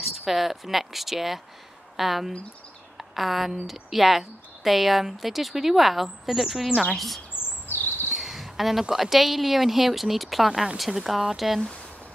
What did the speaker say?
For next year. And yeah, they did really well. They looked really nice. And then I've got a dahlia in here which I need to plant out into the garden.